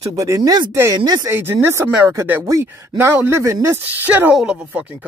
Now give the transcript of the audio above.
But in this day, in this age, in this America that we now live in, this shithole of a fucking country.